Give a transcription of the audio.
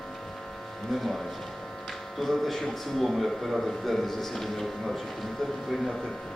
Немає. Хто за те, щоб в цілому як порядок денний засідання виконавчого комітету прийняти?